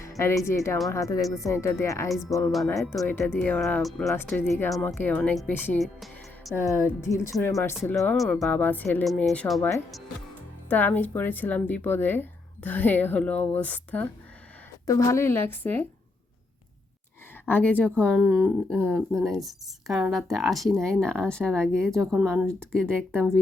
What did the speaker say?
আর এই যে এটা আমার হাতে দেখতেছেন, এটা দিয়ে আইস বল বানায়। তো এটা দিয়ে ওরা লাস্টের দিকে আমাকে অনেক বেশি ঢিল ছুঁড়ে মারছিল, বাবা ছেলে মেয়ে সবাই। তা আমি পড়েছিলাম বিপদে। তো এ হলো অবস্থা। তো ভালোই লাগছে। আগে যখন মানে কানাডাতে আসি নাই, না আসার আগে যখন মানুষকে দেখতাম।